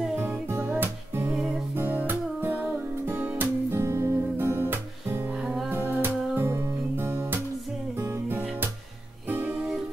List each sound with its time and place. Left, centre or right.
0.2 s music: right
1.3 s music: centre
1.8 s music: right